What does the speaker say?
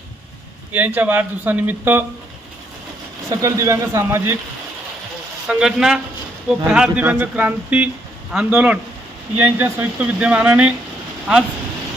यांच्या वाढदिवसानिमित्त सकल दिव्यांग सामाजिक संघटना व प्रहार दिव्यांग क्रांती आंदोलन यांच्या संयुक्त विद्यमानाने आज.